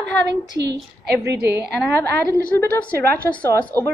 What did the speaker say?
Having tea every day, and I have added a little bit of sriracha sauce over.